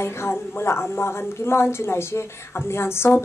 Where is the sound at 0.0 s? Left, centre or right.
Left.